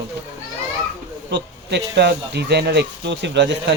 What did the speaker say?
প্রত্যেকটা ডিজাইনের এক্সক্লুসিভ রাজস্থান।